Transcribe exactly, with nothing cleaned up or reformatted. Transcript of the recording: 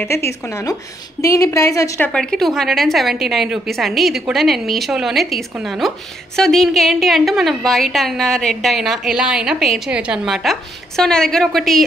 అయితే తీసుకున్నాను. దీని ప్రైస్ వచ్చేటప్పటికి two hundred and seventy nine rupees అండి. ఇది కూడా నేను మీషోలోనే తీసుకున్నాను. సో దీనికి ఏంటి అంటే మనం వైట్ అయినా రెడ్ అయినా ఎలా అయినా పే చేయొచ్చు అనమాట. సో నా దగ్గర ఒకటి.